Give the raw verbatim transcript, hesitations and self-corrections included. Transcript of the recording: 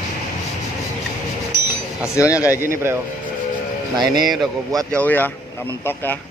Hasilnya kayak gini, bro. Nah, ini udah gue buat jauh ya, nggak mentok ya.